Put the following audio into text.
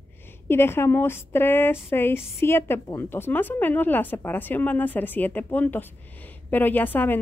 Y dejamos 3, 6, 7 puntos. Más o menos la separación van a ser 7 puntos. Pero ya saben,